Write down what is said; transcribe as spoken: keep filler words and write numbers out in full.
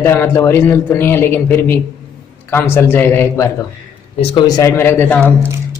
मतलब ओरिजिनल तो नहीं है लेकिन फिर भी काम चल जाएगा एक बार तो। इसको भी साइड में रख देता हूँ अब।